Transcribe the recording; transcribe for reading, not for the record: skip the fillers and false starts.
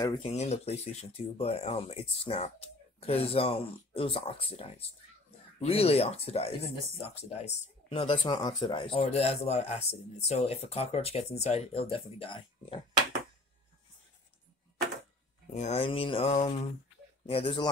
Everything in the PlayStation 2, but it snapped because it was oxidized. Really oxidized. Even this is oxidized. No, that's not oxidized. Or it has a lot of acid in it. So if a cockroach gets inside, it'll definitely die. Yeah. Yeah, I mean, yeah, there's a lot.